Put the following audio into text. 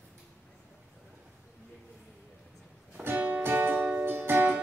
(no speech)